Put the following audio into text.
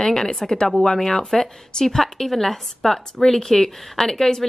And it's like a double whammy outfit, so you pack even less, but really cute, and it goes really